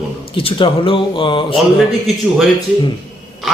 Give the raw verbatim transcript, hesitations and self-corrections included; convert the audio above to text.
না। কিছুটা হলেও আহ, অলরেডি কিছু হয়েছে।